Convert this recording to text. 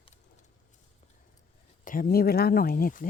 แถมมีเวลาหน่อยนิดเ